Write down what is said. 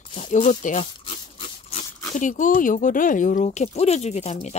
자, 요것도요. 그리고 요거를 요렇게 뿌려주기도 합니다.